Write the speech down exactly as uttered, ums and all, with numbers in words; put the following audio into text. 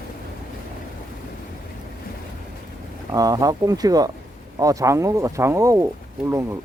아, 학꽁치가, 아, 장어가, 장어가 올라온 거.